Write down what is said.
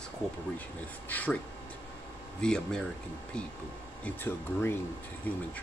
Corporation has tricked the American people into agreeing to human.